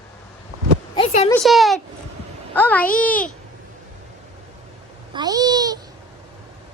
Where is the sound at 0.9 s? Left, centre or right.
Centre.